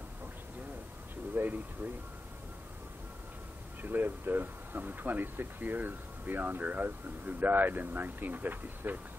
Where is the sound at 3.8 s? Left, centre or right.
Right.